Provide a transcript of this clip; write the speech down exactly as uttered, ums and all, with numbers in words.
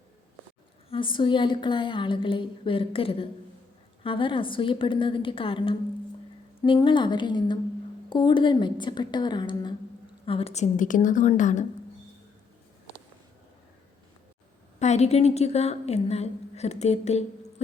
അസൂയാലുക്കളായ ആളുകളെ വെറുക്കരുത്. അവർ അസൂയപ്പെടുന്നതിന്റെ കാരണം നിങ്ങൾ അവരിൽ നിന്നും കൂടുതൽ മെച്ചപ്പെട്ടവർ ആണെന്ന് അവർ ചിന്തിക്കുന്നത് കൊണ്ടാണ്. പരിഗണിക്കുക എന്നാൽ ഹൃദയത്തിൽ.